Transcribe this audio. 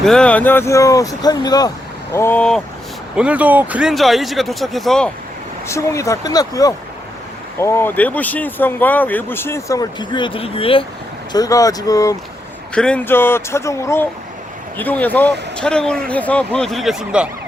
네, 안녕하세요. 수카입니다. 오늘도 그랜저 IG가 도착해서 시공이 다 끝났고요. 내부 시인성과 외부 시인성을 비교해 드리기 위해 저희가 지금 그랜저 차종으로 이동해서 촬영을 해서 보여드리겠습니다.